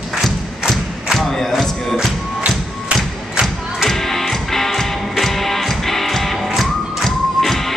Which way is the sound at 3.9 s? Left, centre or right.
Centre.